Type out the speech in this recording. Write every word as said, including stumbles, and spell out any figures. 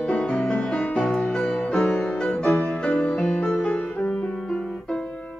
(no speech)